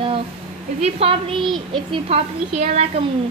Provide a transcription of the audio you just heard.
If you probably hear like a.